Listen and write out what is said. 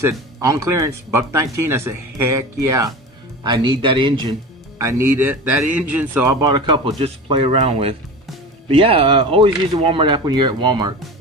Said on clearance, $1.19. I said, heck yeah, I need that engine. I need it, that engine. So I bought a couple just to play around with. But yeah, always use the Walmart app when you're at Walmart.